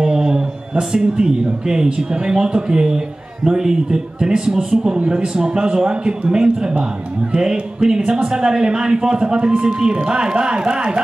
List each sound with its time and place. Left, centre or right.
0.0 s a man's voice: centre
4.9 s a man's voice: right